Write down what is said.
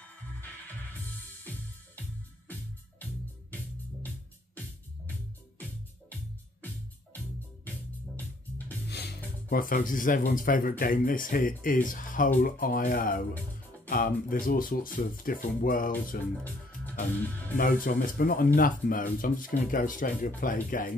Well, folks, this is everyone's favourite game. This here is Hole.io. There's all sorts of different worlds and modes on this, but not enough modes. I'm just going to go straight into a play game.